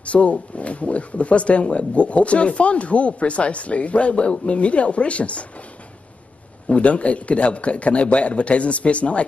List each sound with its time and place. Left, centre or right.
0.0 s speech: left
6.7 s speech: left